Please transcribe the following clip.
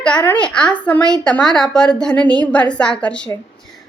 કારણે આ સમય તમારા પર ધનની વર્ષા કરશે.